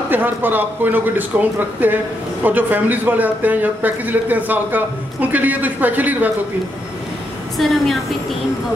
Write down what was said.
त्योहार पर आप कोई ना कोई डिस्काउंट रखते हैं और जो फैमिलीज वाले आते हैं या पैकेज लेते हैं साल का, उनके लिए तो स्पेशली रियायत होती है। सर, हम यहाँ पे 3।